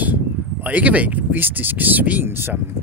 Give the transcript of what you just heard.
Og ikke være egoistisk svin, som